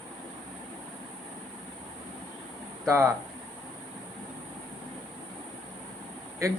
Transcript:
তা।